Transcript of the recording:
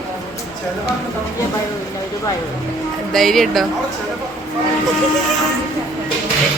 ധൈര്യമുണ്ടോ?